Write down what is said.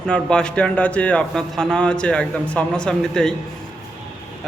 আপনার bus stand আছে, আপনার থানা আছে, একদম সামনাসামনিতেই।